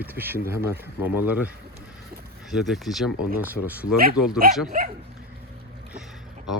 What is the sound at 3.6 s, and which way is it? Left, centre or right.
Speech, left.